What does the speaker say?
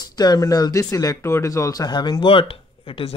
Terminal, this electrode is also having what? It is